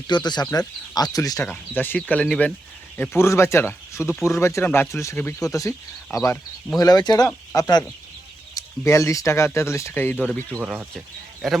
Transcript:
বিক্রি হতেছে আপনার 48 টাকা। যা শীতকালে নেবেন এই পুরুষ বাচ্চারা, শুধু পুরুষ বাচ্চারা আমরা 48 টাকা বিক্রি করতেছি। আবার মহিলা বাচ্চারা আপনার 42 টাকা 43 টাকা এই দরে বিক্রি করা হচ্ছে। এটা।